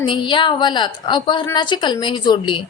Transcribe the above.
या अहवालात अपहरणाची कलमेही जोडली.